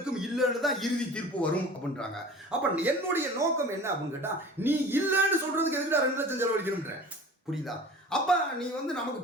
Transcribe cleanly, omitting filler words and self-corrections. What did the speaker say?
இல்லைன்னு தான் இறுதி தீர்ப்பு வரும் அப்படின்றாங்க. அப்ப என்னுடைய நோக்கம் என்ன அப்படின்னு கேட்டா, நீ இல்லைன்னு சொல்றதுக்கு எதுக்குடா 2 லட்சம் செலவழிக்கணும்ன்ற, புரியுதா? அப்ப நீ வந்து நமக்கு